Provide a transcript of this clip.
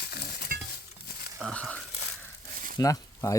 ആഹാ. എന്നാ.